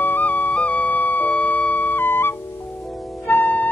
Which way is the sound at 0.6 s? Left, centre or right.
Left.